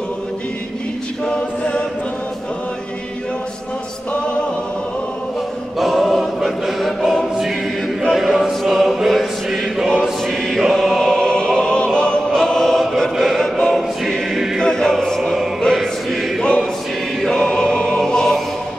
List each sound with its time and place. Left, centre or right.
1.2 s a capella: centre
5.8 s choir: centre
11.1 s choir: centre
13.1 s music: centre
13.4 s choir: centre
14.0 s choir: centre
14.6 s choir: centre